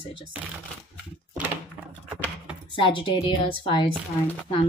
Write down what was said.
Messages. Sagittarius, fire sign, sun.